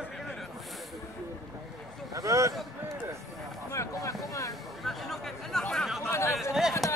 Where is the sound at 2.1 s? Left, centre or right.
Right.